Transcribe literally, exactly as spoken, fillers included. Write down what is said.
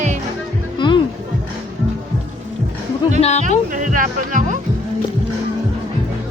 Mm. Busog na ako. Nahirapan ako.